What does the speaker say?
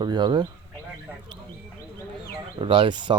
সবই হবে। রাইস।